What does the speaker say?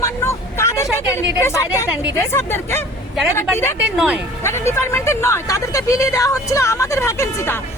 সামান্য Fresher candidate, বাইরের candidate, ফ্রেশারদেরকে, যারা ডিপার্টমেন্টের নয়। যারা ডিপার্টমেন্টের নয়, তাদেরকে বিলিয়ে দেওয়া হচ্ছিল আমাদের ভ্যাকেন্সিটা।